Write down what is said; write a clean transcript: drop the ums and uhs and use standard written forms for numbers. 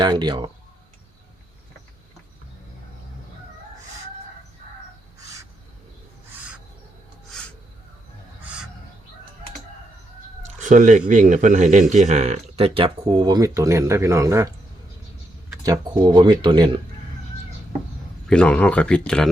อย่างเดียว ส่วนเลขวิ่งเนี่ยเพิ่นให้เน้นที่หาแต่จับคู่บ่มีตัวเน้นได้อพี่น้องเด้อ จับคู่บ่มีตัวเน้น พี่น้องเฮาก็พิจาร